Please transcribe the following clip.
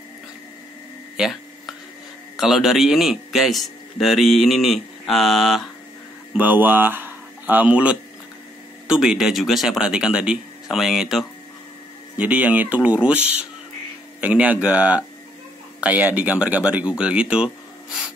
Ya. Kalau dari ini guys, dari ini nih bawah mulut itu beda juga saya perhatikan tadi sama yang itu. Jadi yang itu lurus, yang ini agak kayak di gambar-gambar di Google gitu.